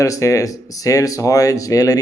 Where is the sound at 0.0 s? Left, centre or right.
Left.